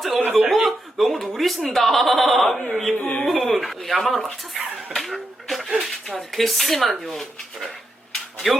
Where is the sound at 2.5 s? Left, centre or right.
Left.